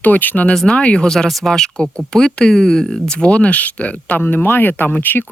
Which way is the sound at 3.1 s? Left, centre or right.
Left.